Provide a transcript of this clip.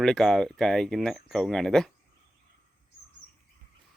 കായ്ക്കുന്ന കവുങ്ങാണിത്.